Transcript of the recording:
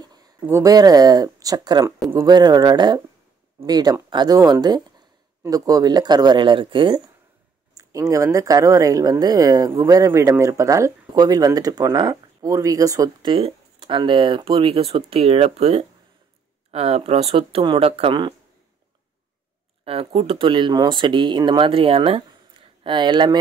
குபேர சக்கரம், குபேரரோட பீடம், அதுவும் வந்து இந்த கோவிலில் கருவறையில் இருக்குது. இங்கே வந்து கருவறையில் வந்து குபேர பீடம் இருப்பதால் கோவில் வந்துட்டு போனால் பூர்வீக சொத்து, அந்த பூர்வீக சொத்து இழப்பு, அப்புறம் சொத்து முடக்கம், கூட்டு தொழில் மோசடி, இந்த மாதிரியான எல்லாமே.